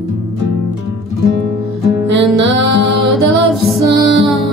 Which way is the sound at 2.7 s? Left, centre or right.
Right.